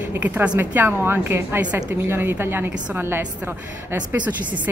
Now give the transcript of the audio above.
E che trasmettiamo anche ai 7 milioni di italiani che sono all'estero. Spesso ci si